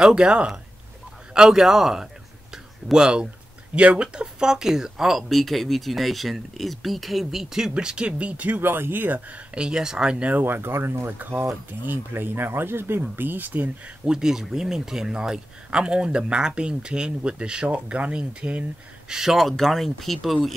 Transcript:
Oh god. Oh god. Whoa. Yo, what the fuck is up, BKV2 Nation? It's BKV2, Rich Kid V2 right here. And yes, I know I got another card gameplay, you know. I just been beasting with this Remington. Like, I'm on the mapping 10 with the shotgunning 10. Shotgunning people.